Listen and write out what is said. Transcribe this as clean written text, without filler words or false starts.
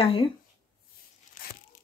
आहे.